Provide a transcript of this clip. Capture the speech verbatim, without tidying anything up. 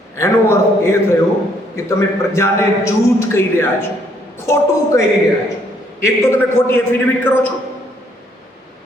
એનો અર્થ એ થયો કે તમે પ્રજાને જૂઠ કહી રહ્યા છો, ખોટું કહી રહ્યા છો. એક તો તમે ખોટી એફિડેવિટ કરો છો.